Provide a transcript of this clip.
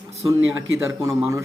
সুন্নি আকীদার কোনো মানুষ।